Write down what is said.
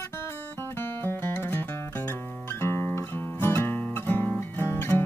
(no speech)